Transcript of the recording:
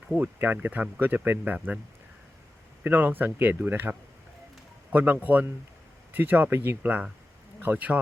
พูดการกระทำก็จะเป็นแบบนั้น พี่น้องลองสังเกตดูนะครับ คนบางคนที่ชอบไปยิงปลา เขาชอบ